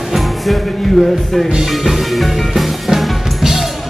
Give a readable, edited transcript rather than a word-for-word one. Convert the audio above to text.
Surfing USA.